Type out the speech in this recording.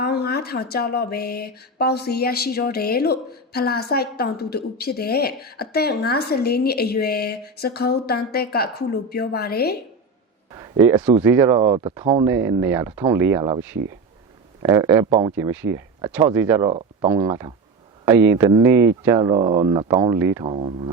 15,000 ကျပ်လောက်ပဲ ပေါက်ဈေးရရှိတော့တယ်လို့ ဖလာစိုက်တောင်သူတဦးဖြစ်တဲ့ အသက်54နှစ်အရွယ် စခုံတန်တက်က အခုလိုပြောပါတယ်။ အေးအဆူဈေးကျတော့ 1200 1400လောက်ရှိတယ်။အဲပေါင်ကျင်မရှိတယ်။အချောက်ဈေးကျတော့ 15,000။ အရင်တနေ့ကျတော့ 24,000။